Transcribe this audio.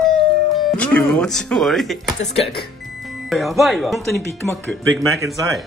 気持ち悪い。 Just cook. やばいわ。本当にビッグマック。 Big Mac inside.